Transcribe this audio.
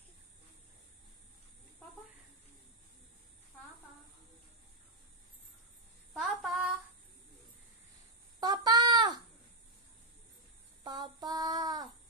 पापा, पापा, पापा, पापा, पापा।